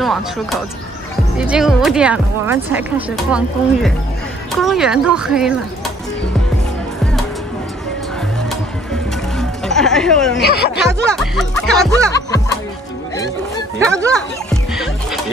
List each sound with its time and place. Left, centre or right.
0.0 s speech: centre
8.5 s music: centre
10.4 s speech: left
11.1 s speech: centre
12.1 s music: centre
14.1 s music: centre